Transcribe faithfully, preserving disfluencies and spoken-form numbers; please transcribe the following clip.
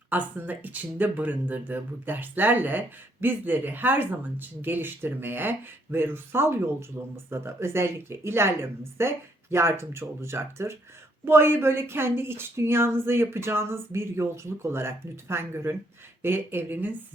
Aslında içinde barındırdığı bu derslerle bizleri her zaman için geliştirmeye ve ruhsal yolculuğumuzda da özellikle ilerlememize yardımcı olacaktır. Bu ayı böyle kendi iç dünyanıza yapacağınız bir yolculuk olarak lütfen görün ve evrenin